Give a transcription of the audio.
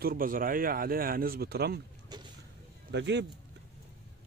تربة زراعية عليها نسبة رمل. بجيب.